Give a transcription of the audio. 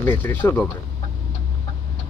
Дмитрій, все добре.